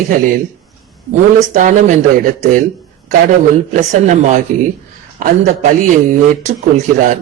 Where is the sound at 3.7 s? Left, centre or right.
Right.